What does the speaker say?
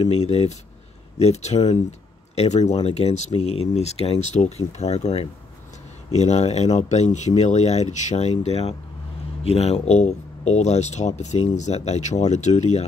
Me, they've turned everyone against me in this gangstalking program, you know, and I've been humiliated, shamed out, you know, all those type of things that they try to do to you.